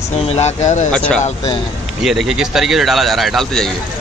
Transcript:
इसमें मिलाकर ऐसे डालते हैं। ये देखिए किस तरीके से डाला जा रहा है, डालते जाइए।